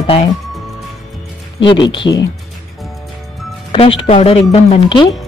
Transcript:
है। ये देखिए, क्रश्ड पाउडर एकदम बनके।